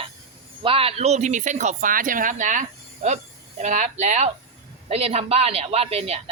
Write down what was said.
วาดรูปที่มีเส้นขอบฟ้าใช่ไหมครับนะ ใช่ไหมครับ แล้ว นักเรียนทำบ้านเนี่ยวาดเป็นเนี่ย